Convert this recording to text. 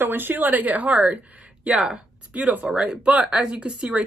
So when she let it get hard, yeah, it's beautiful, right? But as you can see right